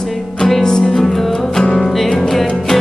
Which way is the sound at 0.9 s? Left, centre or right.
Centre.